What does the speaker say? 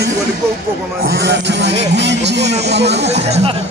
Walikuwa huko kwa Gwiji wa maruko.